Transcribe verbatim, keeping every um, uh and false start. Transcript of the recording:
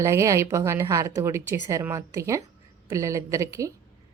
అలాగే అయిపోగానే హారతి కూడా ఇచ్చేసారు మా అత్తయ్య పిల్లలిద్దరికీ.